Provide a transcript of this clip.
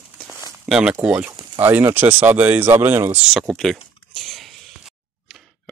Nemam neku volju. A inače sada je i zabranjeno da se sakupljaju.